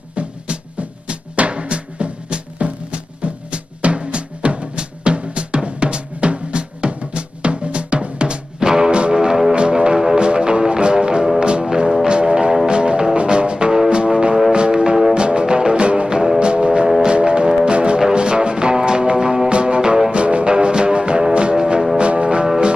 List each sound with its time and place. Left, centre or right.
0.1 s music: right